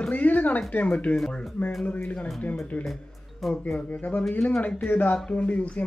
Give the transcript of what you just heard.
Reel connect ചെയ്യാൻ പറ്റുമോ? മേളിൽ റീല് കണക്ട് ചെയ്യാൻ പറ്റൂലേ? Okay okay okay. അപ്പോൾ റീലും കണക്ട് ചെയ്ത് ഡാർട്ട് കൊണ്ട് യൂസ് ചെയ്യാൻ.